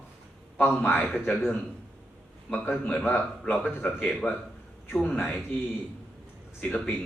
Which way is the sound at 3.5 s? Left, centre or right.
Left.